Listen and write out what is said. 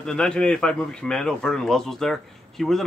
The 1985 movie Commando, Vernon Wells was there. He was in